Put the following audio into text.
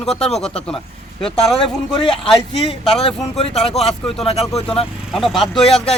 করতে পারবো, করতে না। তো তারারে ফোন করি আইছি, তারারে ফোন করি, তারা কেউ আজকে হইতো না, কালকে হইতো না। আমরা বাধ্য হয়ে আজকে।